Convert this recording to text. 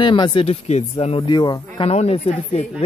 Macertificates anodiwa kana une certificate.